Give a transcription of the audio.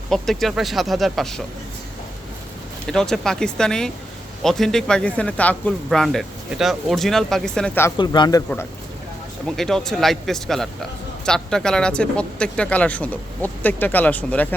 প্রত্যেকটার প্রায় 7500। এটা হচ্ছে পাকিস্তানি, অথেন্টিক পাকিস্তানি তাওয়াক্কুল ব্র্যান্ডের, এটা অরিজিনাল পাকিস্তানি তাওয়াক্কুল ব্র্যান্ডের প্রোডাক্ট। এবং এটা হচ্ছে লাইট পেস্ট কালারটা। চারটা কালার আছে, প্রত্যেকটা কালার সুন্দর, প্রত্যেকটা কালার সুন্দর। এখানে।